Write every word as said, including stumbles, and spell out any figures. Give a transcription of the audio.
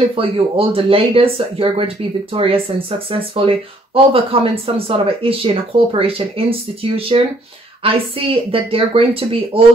For you older ladies, you're going to be victorious and successfully overcoming some sort of an issue in a corporation institution. I see that they're going to be old.